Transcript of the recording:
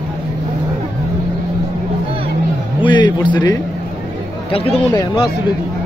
ওই পড়ছে রে, কালকে তো মনে হয় এমন আসছিল।